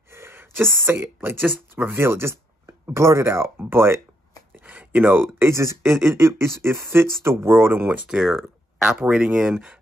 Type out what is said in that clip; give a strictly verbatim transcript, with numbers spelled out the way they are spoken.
Just say it. Like, just reveal it. Just blurt it out. But, you know, it just, it, it, it, it fits the world in which they're operating in.